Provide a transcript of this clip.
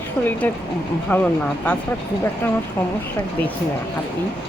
শরীরটা ভালো না, তাছাড়া খুব একটা আমার সমস্যা দেখি না। আর এই।